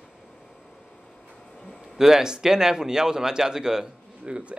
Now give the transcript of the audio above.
对不对？Scanf 你要为什么要加这个？